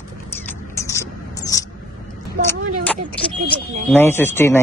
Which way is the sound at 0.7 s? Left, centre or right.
Centre.